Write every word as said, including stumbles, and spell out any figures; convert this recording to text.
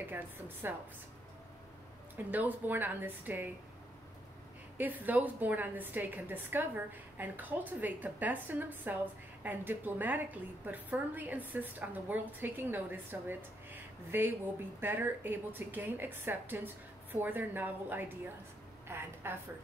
Against themselves. And those born on this day, if those born on this day can discover and cultivate the best in themselves and diplomatically but firmly insist on the world taking notice of it, they will be better able to gain acceptance for their novel ideas and efforts.